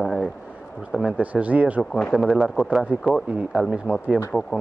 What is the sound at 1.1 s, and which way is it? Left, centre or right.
Speech, centre.